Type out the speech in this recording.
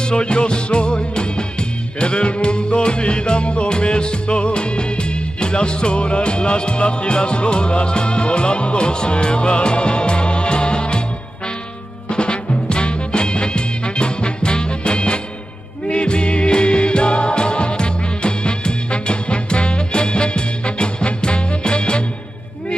Yo soy, que del mundo olvidándome estoy, y las horas, las plácidas horas, volando se van. Mi vida.